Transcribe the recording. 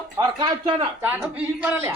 હરખા જ છે ને. ચા તો પીવી પડે લ્યા.